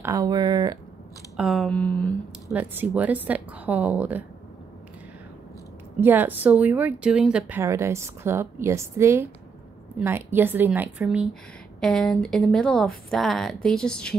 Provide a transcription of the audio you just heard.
Our let's see, what is that called? Yeah, so we were doing the Paradise Club yesterday night for me, and in the middle of that they just